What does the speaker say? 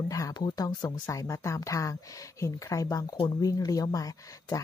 หาผู้ต้องสงสัยมาตามทาง เห็นใครบางคนวิ่งเลี้ยวมาจาก